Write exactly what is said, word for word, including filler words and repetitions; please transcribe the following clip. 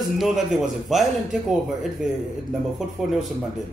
Know that there was a violent takeover at the at number forty-four Nelson Mandela.